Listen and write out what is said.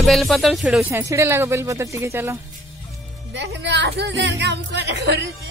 ବେଲପତର ଛିଡ଼ଉଛେଁ, ଛିଡ଼େ ଲାଗ ବେଲପତର ଟିକେ, ଚାଲ। ଦେଖ ଆସୁ କାମ କରୁଛେ।